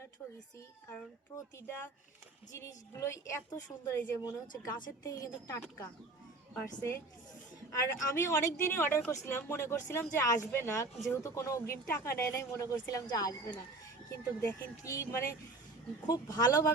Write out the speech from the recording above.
ঠগিছি, কারণ প্রতিটা জিনিসগুলোই এত সুন্দর, এই যে মনে হচ্ছে গাছের থেকে কিন্তু টাটকা পারছে। আর আমি অনেক দিনই অর্ডার করছিলাম, মনে করছিলাম যে আসবে না, যেহেতু কোনো অগ্রিম টাকা নেয় নাই, মনে করছিলাম যে আসবে না, কিন্তু দেখেন কি মানে খুব ভালোভাবে।